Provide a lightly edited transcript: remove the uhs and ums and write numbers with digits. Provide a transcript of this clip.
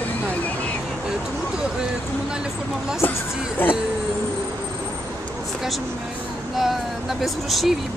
Комунальна. Тому то комунальна форма власності, скажімо, на безгрошів'ї.